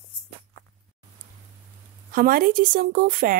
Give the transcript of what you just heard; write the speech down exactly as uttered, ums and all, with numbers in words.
हमारे जिस्म को फैट।